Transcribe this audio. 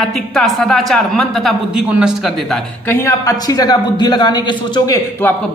नैतिकता, सदाचार, मन तथा बुद्धि को नष्ट कर देता है। कहीं आप अच्छी जगह बुद्धि लगाने के सोचोगे तो आपको